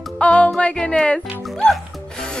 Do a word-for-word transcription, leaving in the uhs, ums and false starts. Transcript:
Oh my goodness.